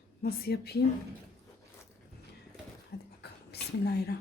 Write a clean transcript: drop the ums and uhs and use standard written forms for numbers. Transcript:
Nasıl yapayım? Hadi bakalım. Bismillahirrahmanirrahim.